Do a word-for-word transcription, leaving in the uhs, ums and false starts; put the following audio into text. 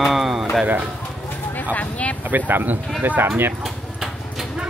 ได้แล้ว ได้สามแยบ เอาไปสามได้สามแยบ